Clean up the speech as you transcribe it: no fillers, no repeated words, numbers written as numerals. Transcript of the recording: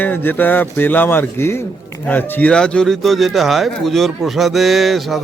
যেটা পেলাম আর কি, চিরাচরিত যেটা হয় পুজোর প্রসাদে।